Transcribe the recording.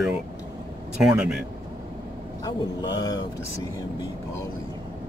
Tournament. I would love to see him beat Paulie.